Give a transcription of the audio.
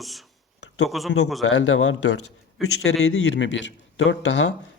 49'un 9'u elde var 4. 3 kere 7 21. 4 daha.